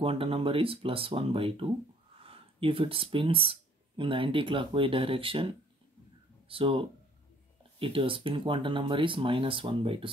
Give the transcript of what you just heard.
Quantum number is plus 1 by 2. If it spins in the anti-clockwise direction, so it spin quantum number is minus 1 by 2.